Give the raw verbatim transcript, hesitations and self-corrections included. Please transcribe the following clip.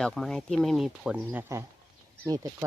ดอกไม้ที่ไม่มีผลนะคะ มีแต่ความ